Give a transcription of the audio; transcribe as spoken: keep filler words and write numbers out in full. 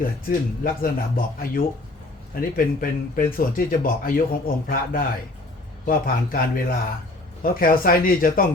กิดขึ้นลักษณะบอกอายุ อันนี้เป็นเป็นเป็นส่วนที่จะบอกอายุขององค์พระได้ ว่าผ่านการเวลา เพราะแคลไซต์นี่จะต้อง